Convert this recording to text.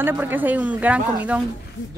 Porque si hay un gran comidón.